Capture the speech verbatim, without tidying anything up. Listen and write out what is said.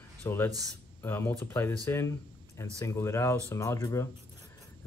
So let's uh, multiply this in and single it out, some algebra.